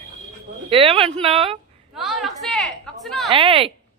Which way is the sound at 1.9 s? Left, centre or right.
Centre.